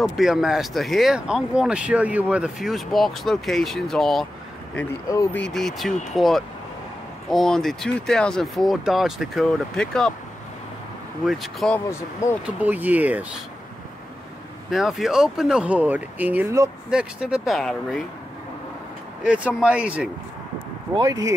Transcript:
Beermaster here. I'm going to show you where the fuse box locations are and the OBD2 port on the 2004 Dodge Dakota pickup, which covers multiple years. Now, if you open the hood and you look next to the battery, it's amazing. Right here.